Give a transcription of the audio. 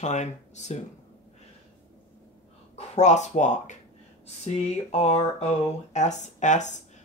Time soon. Crosswalk. C-R-O-S-S.